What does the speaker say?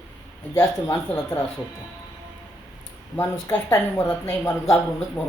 जास्त माणसाला त्रास होतो. माणूस कष्टाने मरत नाही, माणूस घाबरूनच मरतो.